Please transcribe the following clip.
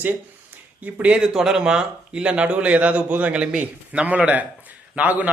இப்படியே இது தொடருமா, இல்லை நடுவில் ஏதாவது பூதம் கிளம்பி நம்மளோட நாகு.